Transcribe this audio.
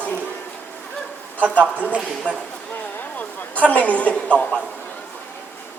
ที่นี่ ถ้ากลับถึงแผ่นดินเมื่อไหร่ ท่านไม่มีสิทธิ์ต่อไป